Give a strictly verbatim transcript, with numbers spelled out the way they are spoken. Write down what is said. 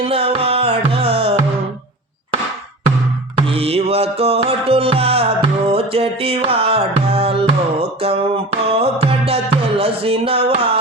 వాడ, జీవకోటుల బ్రోచటివాడ, లోకం పోకడ తెలిసిన.